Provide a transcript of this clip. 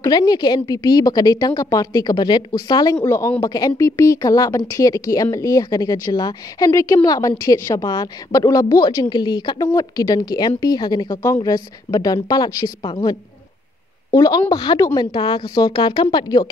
Kren ïa ka NPP ba ka dei tang ka party kaba rit, u Saleng u la ong ba ka NPP ka lah ban thied ïa ki MLA ha kane ka jylla, hynrei kim lah ban thied shabar, bad u la buh jingkylli katno ngut ki don ki MP ha kane ka Congress ba don palat 100 ngut. U la ong ba haduh mynta ka sorkar kam pat ïoh.